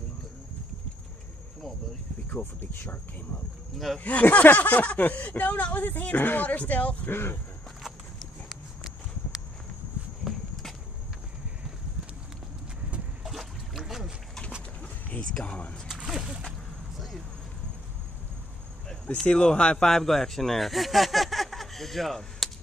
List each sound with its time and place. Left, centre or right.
2.2 s speech: left
3.7 s speech: centre
4.0 s speech: left
7.1 s speech: left
8.5 s walk: centre
10.2 s walk: centre
13.2 s splash: centre
14.8 s a sound: left
15.3 s a sound: centre
16.1 s a sound: centre
16.4 s whip: centre
19.2 s speech: centre
19.9 s speech: centre